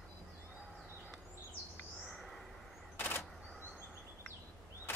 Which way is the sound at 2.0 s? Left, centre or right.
Centre.